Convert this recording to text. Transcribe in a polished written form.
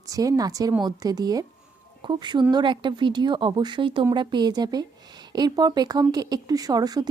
নাচের মধ্যে দিয়ে। খুব সুন্দর একটা ভিডিও অবশ্যই তোমরা পেয়ে যাবে। এরপর পেখমকে একটু সরস্বতী।